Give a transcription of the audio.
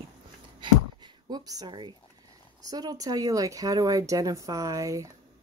Whoops, sorry. So it'll tell you like how to identify.